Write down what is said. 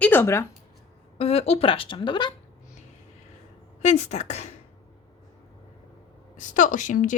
I dobra, upraszczam, dobra? Więc tak,